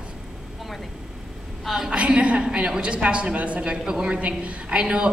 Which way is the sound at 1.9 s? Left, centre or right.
Right.